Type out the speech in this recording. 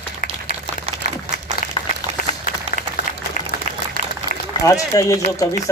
आज का ये जो कवि।